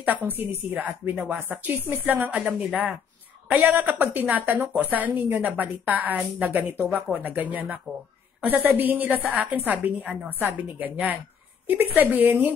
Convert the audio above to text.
Akong sinisira at winawasak. Chismis lang ang alam nila. Kaya nga kapag tinatanong ko, saan ninyo nabalitaan na ganito ako, na ganyan ako, ang sasabihin nila sa akin, sabi ni ano, sabi ni ganyan. Ibig sabihin,